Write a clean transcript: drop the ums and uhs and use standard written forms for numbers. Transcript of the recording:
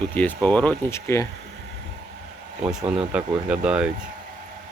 Тут є поворотнички. Ось вони так виглядають.